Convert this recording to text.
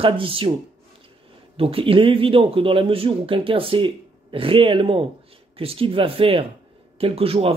Tradition. Donc il est évident que dans la mesure où quelqu'un sait réellement que ce qu'il va faire quelques jours